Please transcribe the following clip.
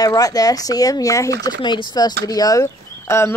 Right there, see him? Yeah, he just made his first video.